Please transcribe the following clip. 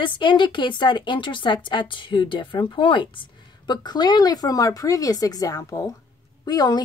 This indicates that it intersects at two different points. But clearly from our previous example, we only